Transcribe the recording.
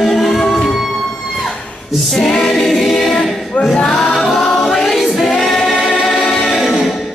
Standing here where I've always been.